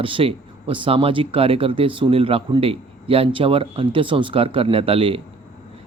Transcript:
बारशे व सामाजिक कार्यकर्ते सुनील राखुंडे यांच्यावर अंत्यसंस्कार करण्यात आले.